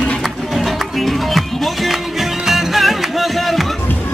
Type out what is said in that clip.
Bugün günlerden pazar.